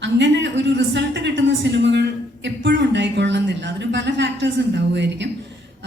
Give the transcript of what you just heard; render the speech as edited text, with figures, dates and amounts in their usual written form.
അങ്ങനെ ഒരു റിസൾട്ട് കിട്ടുന്ന സിനിമകൾ എപ്പോഴും ഉണ്ടായിക്കൊള്ളണമെന്നില്ല. അതിന് പല ഫാക്ടേഴ്സ് ഉണ്ടാവുമായിരിക്കും.